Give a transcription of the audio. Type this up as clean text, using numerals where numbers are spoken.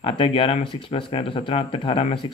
आता है, 11 में 6 प्लस करें तो 17 आता है, 18 में 6।